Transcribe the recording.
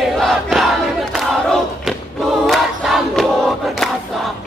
Kami bertarung, kuat tangguh perkasa.